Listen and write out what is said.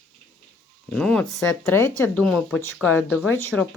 Ну, це третя, думаю, почекаю до вечора.